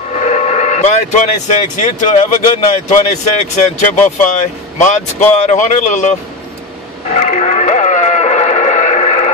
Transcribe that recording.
Bye, 26. You too. Have a good night, 26 and 555. Mod Squad, Honolulu.